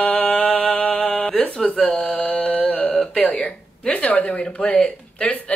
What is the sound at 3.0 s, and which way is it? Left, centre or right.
A woman's voice, centre.